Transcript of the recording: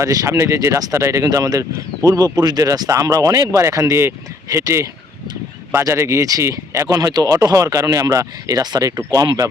যে সামনে দিয়ে যে রাস্তাটা, এটা কিন্তু আমাদের পূর্বপুরুষদের রাস্তা। আমরা অনেকবার এখান দিয়ে হেঁটে বাজারে গিয়েছি। এখন হয়তো অটো হওয়ার কারণে আমরা এই রাস্তাটা একটু কম।